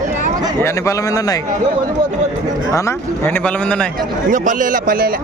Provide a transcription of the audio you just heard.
ఎన్ని పళ్ళ మీద ఉన్నాయి అన్న? ఎన్ని పళ్ళ మీద ఉన్నాయి? ఇంకా పల్లె పల్లె.